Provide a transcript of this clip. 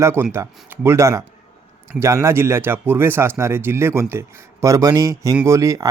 कोणता? बुलढाणा. जालना जिल्ह्याच्या पूर्वेस असणारे जिल्हे कोणते? परभणी, हिंगोली.